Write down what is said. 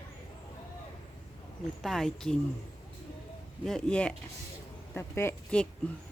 อยู่ใต้กิ่ง เยอะแยะ ตะเปะจิก